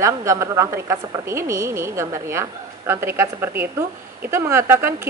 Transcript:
Gambar orang terikat seperti ini gambarnya, orang terikat seperti itu mengatakan.